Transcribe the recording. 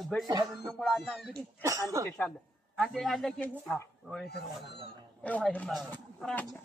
በይህን እንሙላና እንግዲህ አንድ ኬሻ አለ። አንድ አለ ኬሻ ወይ? ይኸው።